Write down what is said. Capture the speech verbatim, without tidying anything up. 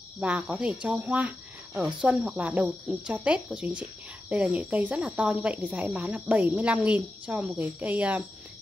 và có thể cho hoa ở xuân hoặc là đầu cho Tết của chú anh chị. Đây là những cây rất là to như vậy, vì giá em bán là bảy mươi lăm nghìn cho một cái cây.